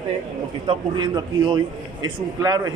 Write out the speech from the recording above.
Lo que está ocurriendo aquí hoy es un claro ejemplo.